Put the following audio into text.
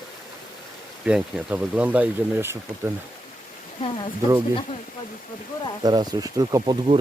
Pięknie to wygląda. Idziemy jeszcze po ten drugi. Wchodzić pod górę. Teraz już tylko pod górę.